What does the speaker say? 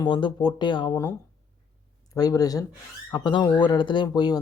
நம்ம வந்து போட்டே ஆகணும் வைப்ரேஷன். அப்போ தான் ஒவ்வொரு இடத்துலையும் போய்.